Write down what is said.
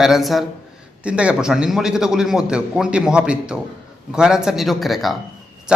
Answer. 3 দাগের প্রশ্ন, নিম্নলিখিতগুলির মধ্যে কোনটি মহাবৃত্ত? ঘয়ের অ্যান্সার নিরক্ষরেখা। 4।